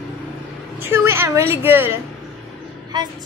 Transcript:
Chewy and really good. Has.